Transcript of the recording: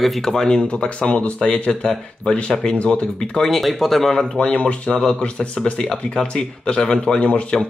Weryfikowani, no to tak samo dostajecie te 25 zł w bitcoinie. No i potem ewentualnie możecie nadal korzystać sobie z tej aplikacji, też ewentualnie możecie ją